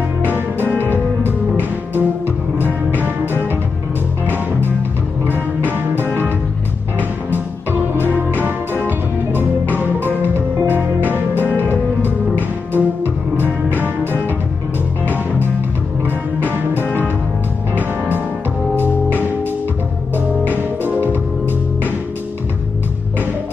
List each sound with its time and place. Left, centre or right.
0.6 s music: left
1.2 s music: right
6.0 s music: left
7.9 s music: right
9.7 s music: left
11.4 s music: left
12.0 s music: right
16.7 s music: left
17.7 s music: right
20.8 s music: left